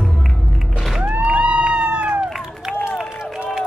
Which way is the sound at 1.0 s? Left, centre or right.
Right.